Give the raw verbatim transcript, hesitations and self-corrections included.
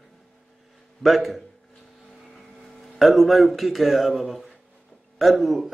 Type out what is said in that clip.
بكى. قال له ما يبكيك يا أبا بكر؟ قال له.